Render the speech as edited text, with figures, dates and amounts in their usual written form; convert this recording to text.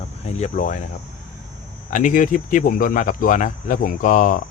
ให้เรียบร้อยนะครับ อันนี้คือที่ผมโดนมากับตัวนะ แล้วผมก็